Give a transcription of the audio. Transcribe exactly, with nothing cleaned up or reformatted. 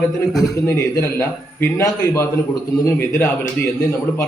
കൊടുക്കുന്നതിനെതിരല്ല, പിന്നാക്ക വിഭാഗത്തിന് കൊടുക്കുന്നതിനും എതിരാവരുത് എന്നേ നമ്മൾ.